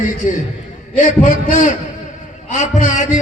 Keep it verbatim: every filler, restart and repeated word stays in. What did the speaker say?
છે. એ ફક્ત આપણા આદિ.